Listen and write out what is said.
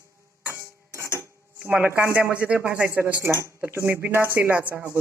तुम्हाला कांद्यामध्ये जर भाजायचा नसला तर तुम्ही बिना तेलाचा अगोदर.